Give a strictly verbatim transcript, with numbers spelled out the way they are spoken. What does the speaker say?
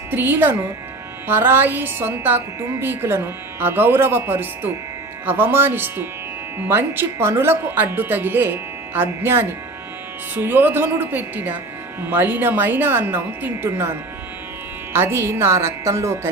స్త్రీలను, పరాయి సొంత కుటుంబీకులను అగౌరవపరుస్తూ, అవమానిస్తూ మంచి పనులకు అడ్డు తగిలే అజ్ఞాని సుయోధనుడు పెట్టిన మలినమైన అన్నం తింటున్నాను. అది నా రక్తంలో.